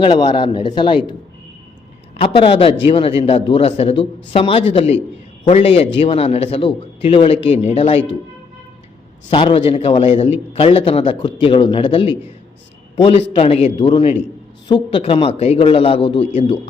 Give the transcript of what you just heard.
ಮಂಗಳವಾರ ನಡೆಸಲಾಯಿತು. ಅಪರಾಧ ಜೀವನದಿಂದ ದೂರ ಸರಿದು ಸಮಾಜದಲ್ಲಿ ಒಳ್ಳೆಯ ಜೀವನ ನಡೆಸಲು ತಿಳುವಳಿಕೆ ನೀಡಲಾಯಿತು. ಸಾರ್ವಜನಿಕ ವಲಯದಲ್ಲಿ ಕಳ್ಳತನದ ಕೃತ್ಯಗಳು ನಡೆದಲ್ಲಿ ಪೊಲೀಸ್ ಠಾಣೆಗೆ ದೂರು ನೀಡಿ ಸೂಕ್ತ ಕ್ರಮ ಕೈಗೊಳ್ಳಲಾಗುವುದು ಎಂದು.